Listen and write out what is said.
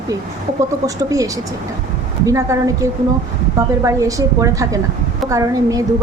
ও কত কষ্ট পেয়ে এসেছে। এটা বিনা কারণে কেউ কোনো বাপের বাড়ি এসে পড়ে থাকে না। কারণে মেয়ে।